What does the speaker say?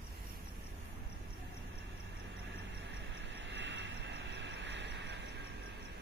(no speech)